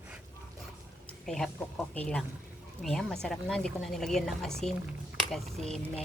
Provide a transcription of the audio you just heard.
Kaya half cook okay lang. Ayan, masarap na. Hindi ko na nilagyan ng asin kasi.